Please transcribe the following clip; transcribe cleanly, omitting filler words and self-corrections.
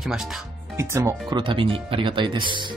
来ました。いつも来るたびにありがたいです。